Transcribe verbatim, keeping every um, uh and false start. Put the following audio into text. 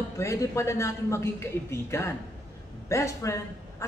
Pwede pala nating maging kaibigan, best friend, at